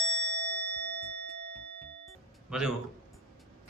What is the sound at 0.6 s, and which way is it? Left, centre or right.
Ding, left.